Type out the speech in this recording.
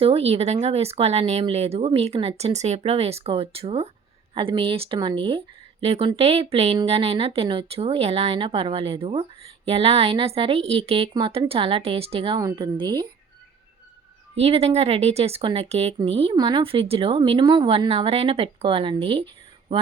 So ఈ విధంగా వేసుకోవాలని ఏం లేదు, మీకు నచ్చిన షేప్లో వేసుకోవచ్చు, అది మీ ఇష్టం అండి. లేకుంటే ప్లెయిన్గానైనా తినొచ్చు, ఎలా అయినా పర్వాలేదు. ఎలా అయినా సరే ఈ కేక్ మాత్రం చాలా టేస్టీగా ఉంటుంది. ఈ విధంగా రెడీ చేసుకున్న కేక్ని మనం ఫ్రిడ్జ్లో మినిమం 1 అవర్ అయినా పెట్టుకోవాలండి.